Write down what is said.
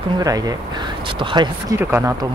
分ぐらいで、ちょっと早すぎるかなと。